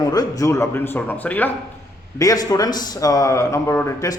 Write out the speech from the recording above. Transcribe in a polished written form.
Joule அப்படின்னு சொல்கிறோம். சரிங்களா? டியர் ஸ்டூடெண்ட்ஸ், நம்மளோட டெஸ்ட்.